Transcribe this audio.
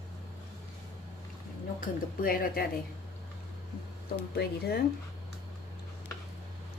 ยกขึ้นก็เปื่อยแล้วจ้ะเด้ ต้มเปื่อยดีเทิง